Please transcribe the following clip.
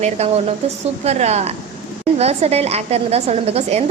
பண்ணியிருக்காங்க. One of the super versatile ஆக்டர்னு தான் சொல்லணும். Because எந்த